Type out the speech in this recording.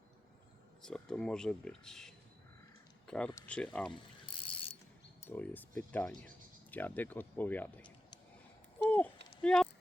Co to może być? Karp czy amur? To jest pytanie. Dziadek, odpowiadaj. O, ja.